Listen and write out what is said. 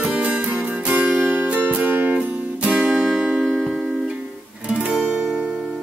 (no speech)